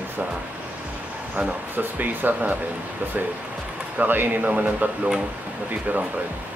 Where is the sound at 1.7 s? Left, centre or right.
Right.